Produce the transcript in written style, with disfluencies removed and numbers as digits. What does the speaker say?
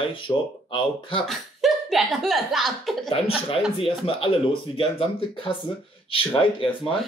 Shop au Kap. Dann schreien sie erstmal alle los. Die gesamte Kasse schreit erstmal.